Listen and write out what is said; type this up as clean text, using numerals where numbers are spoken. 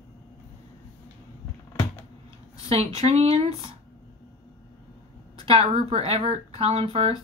St. Trinian's. It's got Rupert Everett, Colin Firth.